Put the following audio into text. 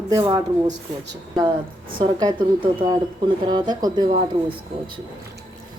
కొద్దిగా వాటర్ పోసుకోవచ్చు. సొరకాయ తురుముతో తడుపుకున్న తర్వాత కొద్దిగా వాటర్ పోసుకోవచ్చు.